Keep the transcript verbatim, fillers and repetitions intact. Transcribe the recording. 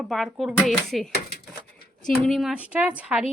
বার করবো এসে। চিংড়ি মাছটা ছাড়িয়ে।